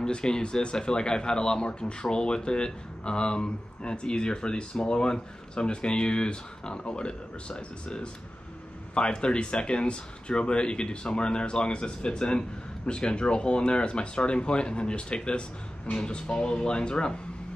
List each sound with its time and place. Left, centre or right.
0.0 s speech: centre